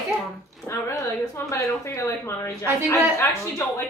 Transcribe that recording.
I don't really like this one, but I don't think I like Monterey Jack. I actually don't like.